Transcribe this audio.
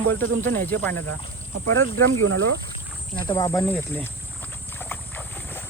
बोलतो तुमचं न्यायचे पाण्याचा. मग परत ड्रम घेऊन आलो, नाही तर बाबांनी घेतले.